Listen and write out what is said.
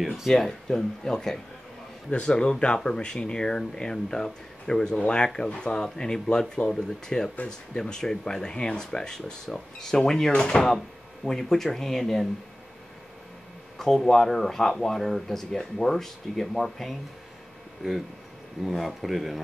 Yeah, doing okay. This is a little Doppler machine here, and there was a lack of any blood flow to the tip as demonstrated by the hand specialist. So when you put your hand in cold water or hot water, does it get worse? Do you get more pain? When I put it in,